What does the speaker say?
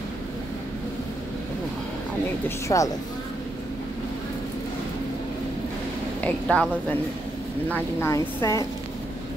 Ooh, I need this trellis. $8.99.